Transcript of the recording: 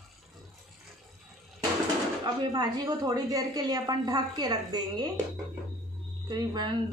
अब ये भाजी को थोड़ी देर के लिए अपन ढक के रख देंगे, करीबन।